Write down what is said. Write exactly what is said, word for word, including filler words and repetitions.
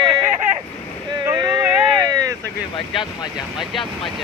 ए, सगळे मजाच मजा, मजाच मजा.